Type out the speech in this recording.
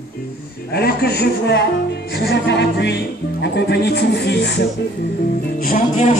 Alors que je vois sous un parapluie, en compagnie de son fils, Jean-Pierre.